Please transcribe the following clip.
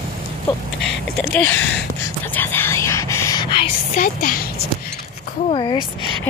Well, don't tell Ellie I said that. Of course.